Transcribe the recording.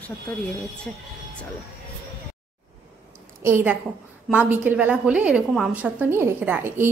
সত্ত্ব নিয়ে নিচ্ছে। চলো, এই দেখো মা বিকেলবেলা হলে এরকম আমসত্ত্ব নিয়ে রেখে দেয়। এই।